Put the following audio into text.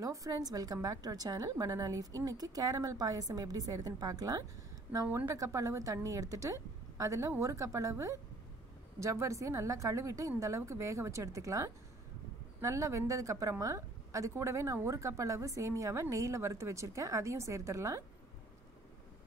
Hello friends, welcome back to our channel Banana Leaf. இன்றைக்கி caramel பாயசம் எப்படி செய்கிறதுன்னு பார்க்கலாம். நான் 1.5 கப் அளவு தண்ணி எடுத்துகிட்டு அதில் 1 கப் அளவு ஜவ்வரிசியை நல்லா கழுவிட்டு இந்த அளவுக்கு வேக வச்சு எடுத்துக்கலாம். நல்லா வெந்ததுக்கப்புறமா அது கூடவே நான் 1 கப் அளவு சேமியாவை நெய்யில் வறுத்து வச்சுருக்கேன், அதையும் சேர்த்துடலாம்.